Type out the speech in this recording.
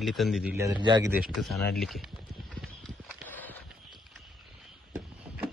ಇಲ್ಲಿ ತಂದಿದ್ದು, ಇಲ್ಲಿ ಅದ್ರ ಜಾಗಿದೆ ಎಷ್ಟು ಸಹ ನಡ್ಲಿಕ್ಕೆ.